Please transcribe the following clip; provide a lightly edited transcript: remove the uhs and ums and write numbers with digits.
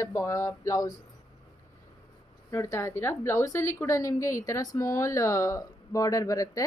Blouse ನೋಡ್ತಾ ಇದ್ದೀರಾ. ಬ್ಲೌಸಲ್ಲಿ ಕೂಡ ನಿಮಗೆ ಈ ಥರ ಸ್ಮಾಲ್ ಬಾರ್ಡರ್ ಬರುತ್ತೆ.